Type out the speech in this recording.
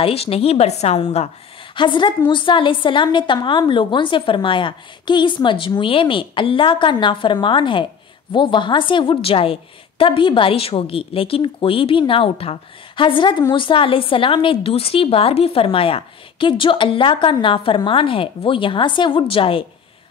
बारिश नहीं बरसाऊंगा। हज़रत मूसा अलैहिस्सलाम ने तमाम लोगों से फरमाया कि इस मजमुए में अल्लाह का नाफरमान है, वो वहाँ से उठ जाए तभी बारिश होगी, लेकिन कोई भी ना उठा। हज़रत मूसा अलैहिस्सलाम ने दूसरी बार भी फरमाया कि जो अल्लाह का नाफरमान है वो यहाँ से उठ जाए।